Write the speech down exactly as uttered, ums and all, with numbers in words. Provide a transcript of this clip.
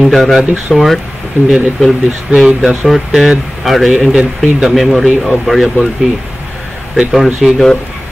The radix sort, and then it will display the sorted array and then free the memory of variable b. Return zero.